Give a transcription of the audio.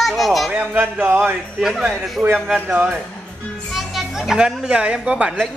Xấu hổ với em Ngân rồi, Tiến vậy là thua em Ngân rồi. Ngân bây giờ em có bản lĩnh.